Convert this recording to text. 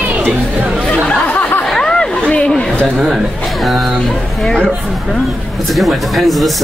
Deep. I don't know. That's a good one. It depends on the